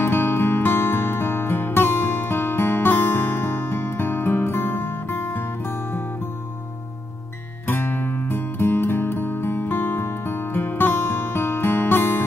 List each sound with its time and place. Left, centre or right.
0.0 s music: left
7.6 s music: left